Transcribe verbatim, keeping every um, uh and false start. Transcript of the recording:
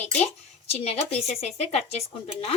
అయితే చిన్నగా పీసెస్ అయితే కట్ చేసుకుంటున్నా.